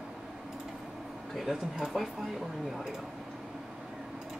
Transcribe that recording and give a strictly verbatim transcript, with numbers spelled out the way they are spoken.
Okay, it doesn't have Wi-Fi or any audio.